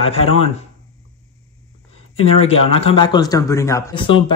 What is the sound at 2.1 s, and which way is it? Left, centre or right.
A man's voice, centre.